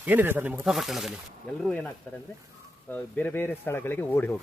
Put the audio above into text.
ಏನಿದೆ ಸರ್ ನಿಮ್ಮ ಹೊಸಪಟ್ಟಣದಲ್ಲಿ? ಎಲ್ಲರೂ ಏನಾಗ್ತಾರೆ ಅಂದರೆ ಬೇರೆ ಬೇರೆ ಸ್ಥಳಗಳಿಗೆ ಓಡಿ ಹೋಗ್ತಾರೆ.